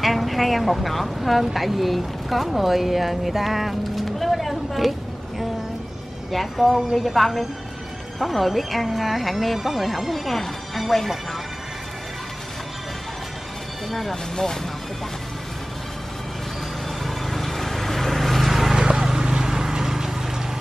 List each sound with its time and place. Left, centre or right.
0.0 s speech: centre
6.3 s speech: centre
13.8 s speech: centre
14.3 s speech: centre
17.0 s vehicle: centre
18.8 s a sound: centre